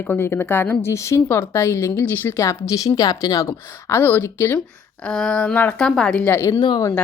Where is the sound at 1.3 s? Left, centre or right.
Left.